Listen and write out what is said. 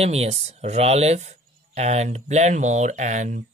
Ralph and Blandmore and